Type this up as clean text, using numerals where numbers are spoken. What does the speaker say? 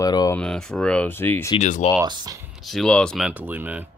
At all, man. For real. She just lost. She lost mentally, man.